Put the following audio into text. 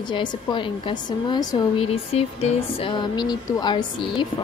DJI support and customer. So we received this Mini 2 RC from